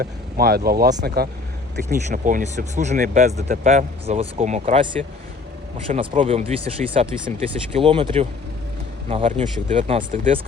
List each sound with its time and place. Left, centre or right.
0.0 s speech: right
5.9 s speech: right